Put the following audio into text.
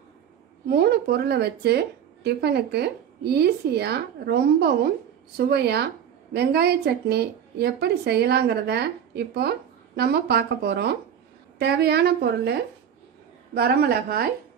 3 பொருளை வச்சு டிஃபனுக்கு ஈஸியாக ரொம்பவும் சுவையாக வெங்காய சட்னி எப்படி செய்யலாங்கிறத இப்போ நம்ம பார்க்க போகிறோம். தேவையான பொருள் வரமிளகாய்.